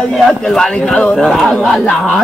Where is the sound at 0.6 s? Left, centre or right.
Centre.